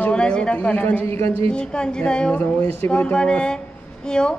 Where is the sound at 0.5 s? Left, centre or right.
Left.